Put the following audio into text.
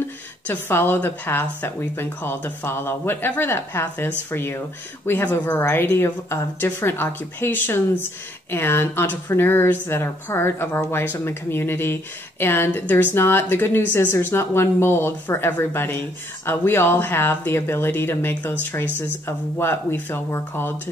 To follow the path that we've been called to follow, whatever that path is for you. We have a variety of different occupations and entrepreneurs that are part of our WiseWomen community. And the good news is there's not one mold for everybody. We all have the ability to make those choices of what we feel we're called to